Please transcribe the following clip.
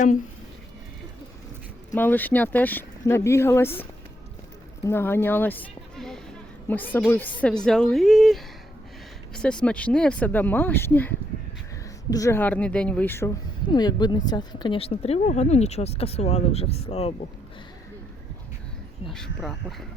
Малишня теж набігалась, наганялась. Ми з собою все взяли, все смачне, все домашнє. Дуже гарний день вийшов. Ну, якби не ця, звісно, тривога, ну нічого, скасували вже, слава Богу. Наш прапор.